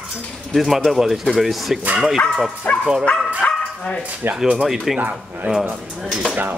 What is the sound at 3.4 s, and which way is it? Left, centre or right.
Dog, left.